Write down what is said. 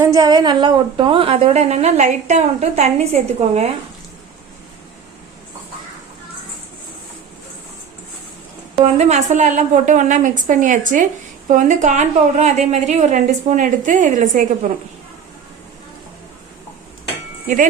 பிசைஞ்சாவே நல்லா ஒட்டும். அதோட என்னென்னா லைட்டாக மட்டும் தண்ணி சேர்த்துக்கோங்க. இப்போ வந்து மசாலா எல்லாம் போட்டு ஒன்றா மிக்ஸ் பண்ணியாச்சு. இப்போ வந்து கார்ன் பவுடரும் அதே மாதிரி ஒரு 2 ஸ்பூன் எடுத்து இதில் சேர்க்க போகிறோம். இதே.